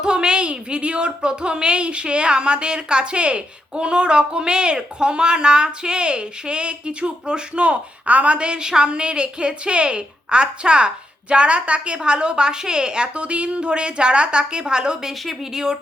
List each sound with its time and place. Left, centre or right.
0.0 s a woman's voice: right